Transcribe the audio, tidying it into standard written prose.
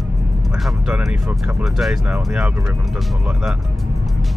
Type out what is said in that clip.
I haven't done any for a couple of days now, and the algorithm does not like that.